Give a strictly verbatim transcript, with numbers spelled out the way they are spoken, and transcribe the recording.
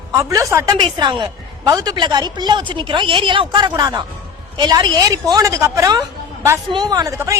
அவ்வளவு சட்டம் பேசுறாங்க. பௌத்த பிள்ளைக்காரி பிள்ளை வச்சு நிக்கிறோம், ஏரியெல்லாம் உட்கார கூடாதான். எல்லாரும் ஏறி போனதுக்கு அப்புறம், பஸ் மூவ் ஆனதுக்கு அப்புறம்.